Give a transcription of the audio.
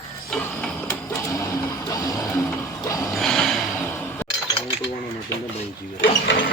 டவுனுக்குள்ள போனால் மட்டும்தான் பைக்.